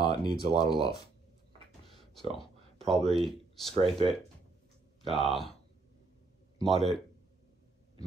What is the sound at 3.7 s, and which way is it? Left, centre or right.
Speech, right.